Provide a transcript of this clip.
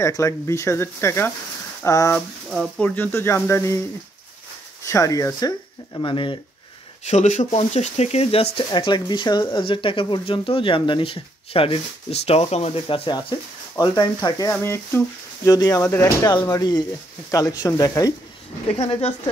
1,20,000 টাকা পর্যন্ত জামদানি শাড়ি আছে, মানে 1650 থেকে জাস্ট 1,20,000 টাকা পর্যন্ত জামদানি শাড়ির স্টক আমাদের কাছে আছে, অল টাইম থাকে। আমি একটু যদি আমাদের একটা আলমারি কালেকশন দেখাই, এখানে জাস্ট।